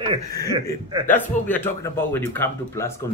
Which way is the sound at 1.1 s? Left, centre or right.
Centre.